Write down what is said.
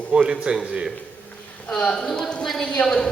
По ліцензії. Ну от в мене є от.